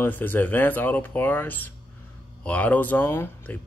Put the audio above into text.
If it's Advance Auto Parts or AutoZone, they